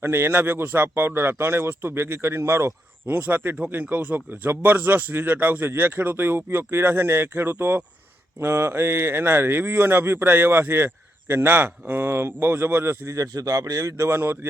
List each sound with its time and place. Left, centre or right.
0.0 s speech: right
3.2 s speech: right